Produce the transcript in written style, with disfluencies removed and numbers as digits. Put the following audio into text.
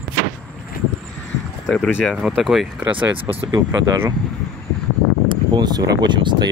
Так, друзья, вот такой красавец поступил в продажу. Полностью в рабочем состоянии.